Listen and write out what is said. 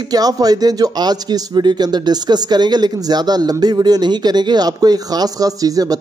क्या फ़ायदे हैं जो आज की इस वीडियो के अंदर डिस्कस करेंगे, लेकिन ज़्यादा लंबी वीडियो नहीं करेंगे, आपको एक ख़ास ख़ास चीज़ें।